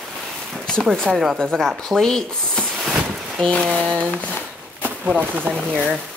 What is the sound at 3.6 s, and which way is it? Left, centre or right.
Speech, right.